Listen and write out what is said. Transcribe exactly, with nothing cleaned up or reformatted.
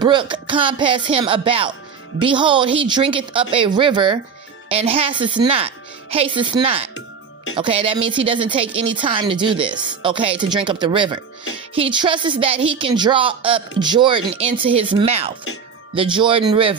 Brook compass him about. Behold, he drinketh up a river and hasteth not, hasteth not. Okay, that means he doesn't take any time to do this, okay, to drink up the river. He trusts that he can draw up Jordan into his mouth, the Jordan River.